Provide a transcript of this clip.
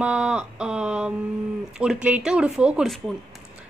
ஒரு பிளேட்டு, ஒரு ஃபோக், ஒரு ஸ்பூன்.